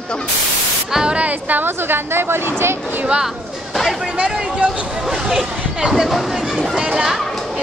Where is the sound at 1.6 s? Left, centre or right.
Right.